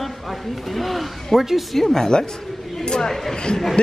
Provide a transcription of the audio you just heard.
Where'd you see him at, Lex? What?